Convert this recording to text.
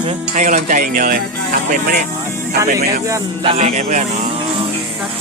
ให้กำลังใจอย่างเดียวเลยทำเป็นไหมเนี่ยทำเป็นไหมครับตัดเหล็กให้เพื่อนอ๋อ